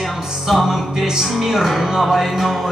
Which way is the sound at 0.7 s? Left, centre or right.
Centre.